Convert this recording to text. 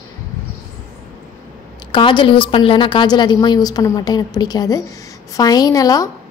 Kajal use பண்ணல, நான் காஜல் அதிகமாக யூஸ் பண்ண மாட்டேன், எனக்கு பிடிக்காது. ஃபைனலாக.